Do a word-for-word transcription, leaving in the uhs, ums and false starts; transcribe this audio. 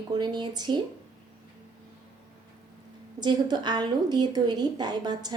করে নিয়েছি। যেহেতু আলু দিয়ে তৈরি, তাই বাচ্চা।